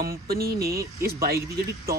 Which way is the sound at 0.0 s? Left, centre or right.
Right.